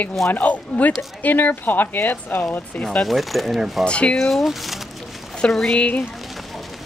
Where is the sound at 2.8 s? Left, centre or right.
Centre.